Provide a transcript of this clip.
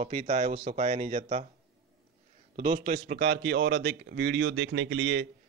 पपीता है वो सुखाया नहीं जाता। तो दोस्तों, इस प्रकार की और अधिक वीडियो देखने के लिए।